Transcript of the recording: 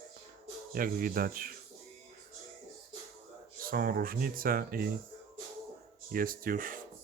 Jak widać, są różnice i jest już.